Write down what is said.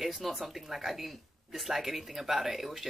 It's not something like I didn't dislike anything about it. It was just